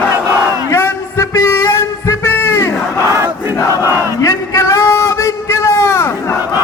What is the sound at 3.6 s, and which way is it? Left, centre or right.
Battle cry, left.